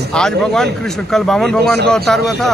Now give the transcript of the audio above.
आज भगवान कृष्ण, कल वामन भगवान का अवतार हुआ था।